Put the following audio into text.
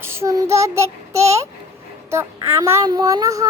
সুন্দর দেখতে। তো আমার মনে হয়।